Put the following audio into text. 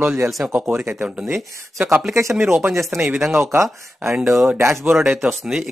చేయాల్సిన ఒక కోరిక అయితే ఉంటుంది. సో ఒక అప్లికేషన్ మీరు ఓపెన్ చేస్తేనే ఈ విధంగా ఒక and dash board అయితే వస్తుంది.